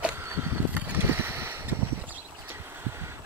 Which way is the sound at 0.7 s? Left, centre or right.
Right.